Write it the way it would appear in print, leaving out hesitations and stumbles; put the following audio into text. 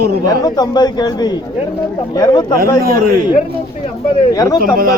250 கேள்வி. 250 கேள்வி. 250.